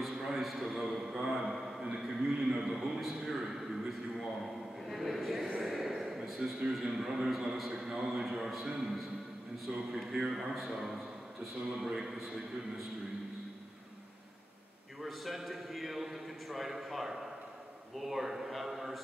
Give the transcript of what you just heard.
Christ, the love of God, and the communion of the Holy Spirit be with you all. My sisters and brothers, let us acknowledge our sins and so prepare ourselves to celebrate the sacred mysteries. You were sent to heal the contrite of heart. Lord, have mercy.